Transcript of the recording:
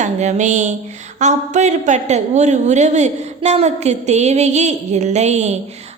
தங்கமே, அப்பேற்பட்ட ஒரு உறவு நமக்கு தேவையே இல்லை.